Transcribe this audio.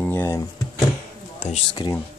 Меняем тачскрин.